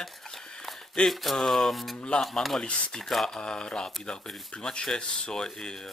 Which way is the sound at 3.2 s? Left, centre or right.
Left.